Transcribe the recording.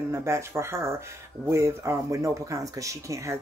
A batch for her with no pecans because she can't have.